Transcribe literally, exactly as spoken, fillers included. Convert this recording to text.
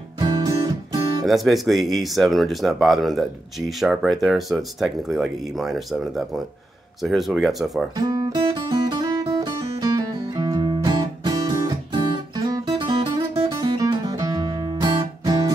And that's basically E seven. We're just not bothering that G sharp right there, so it's technically like an E minor seven at that point. So here's what we got so far.